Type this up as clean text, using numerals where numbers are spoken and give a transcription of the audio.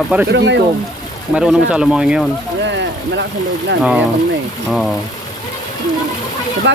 Para si Jacob, marunong sa lumangoy ngayon. Malakas ang loob na, Oo. yabang na eh. Oo.